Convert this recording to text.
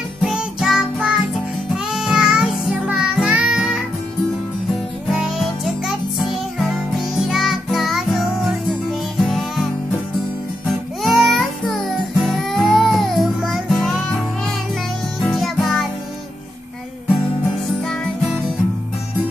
पे जा है आज जमाना, नए जगत से हम भी रास्ता जोड़ चुके हैं। मन है नई जवानी, हम हिंदुस्तानी।